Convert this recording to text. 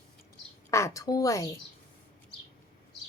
8ถ้วย